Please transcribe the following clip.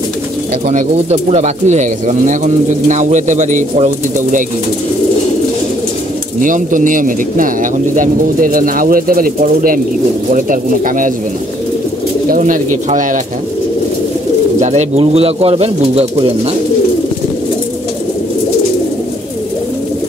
এখন এই কবুতর পুরো বাতিল হয়ে গেছে, কারণ এখন যদি না উড়াইতে পারি পরবর্তীতে উড়াই কী করবো? নিয়ম তো নিয়মই, ঠিক না? এখন যদি আমি কবুতর এটা না উড়াইতে পারি পরে উড়ে আমি কী করবো? পরে তার কোনো কামে আসবে না। কারণ আর কি ফালায় রাখা। যারা এই ভুলগুলো করবেন ভুলগুলো করেন না।